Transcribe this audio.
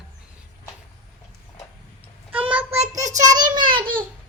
ಅಮ್ಮ, ಸರಿ ಮಾಡಿ.